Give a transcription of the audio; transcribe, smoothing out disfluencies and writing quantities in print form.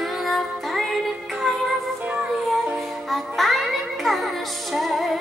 I find it kind of funny, I find it kind of sad.